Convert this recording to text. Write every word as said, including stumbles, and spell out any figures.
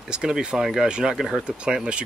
It's gonna be fine, guys. You're not gonna hurt the plant unless you